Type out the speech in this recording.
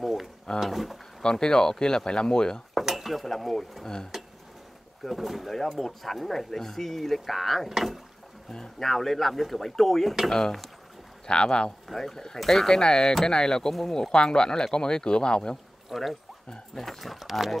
Mồi. À, còn cái giỏ kia là phải làm mồi hả? Giỏ kia phải làm mồi. À. Kia kiểu mình lấy bột sắn này, lấy xi, lấy cá này. Nhào lên làm như kiểu bánh trôi ấy. Thả vào. Đấy, cái này là có một khoang đoạn nó lại có một cái cửa vào phải không? Ở đây. À, đây. À, đây.